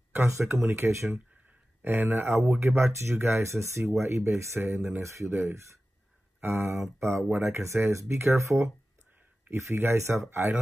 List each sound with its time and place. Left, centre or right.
0.1 s speech: right